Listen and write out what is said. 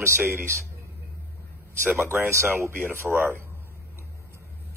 Mercedes. Said my grandson will be in a Ferrari.